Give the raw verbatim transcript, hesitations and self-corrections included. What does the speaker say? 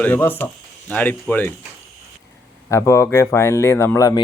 ദിവസം. അടിപൊളി. അപ്പോൾ ഓക്കെ, ഫൈനലി നമ്മളെ.